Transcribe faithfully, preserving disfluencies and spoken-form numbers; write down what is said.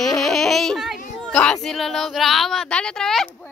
¡Ey! Casi lo lograba. Dale otra vez.